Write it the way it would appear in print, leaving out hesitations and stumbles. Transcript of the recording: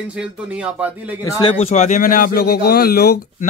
Cell तो नहीं आ पाती, लेकिन इसलिए पूछवा दिया मैंने आप लोगों को। लोग।